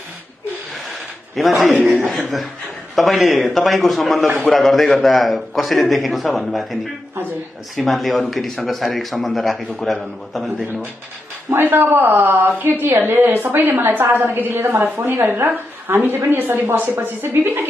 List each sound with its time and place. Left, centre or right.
1.4 s a man's voice: centre
1.8 s a man's voice: right
2.0 s a man's voice: centre
11.5 s a woman's voice: right